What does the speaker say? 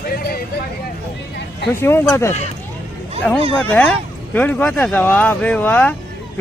ખુશી, હું ગોતે છે? હું ગોતે? હે, ધૂળ ગોતે છે? વાહ ભાઈ વાહ.